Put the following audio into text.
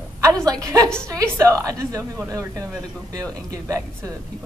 I just like chemistry, so I just definitely want to work in the medical field and get back to people.